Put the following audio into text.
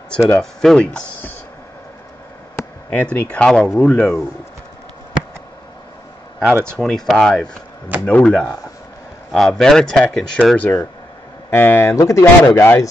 To the Phillies. Anthony Colarulo. Out of 25. Nola. Veritech and Scherzer. And look at the auto, guys.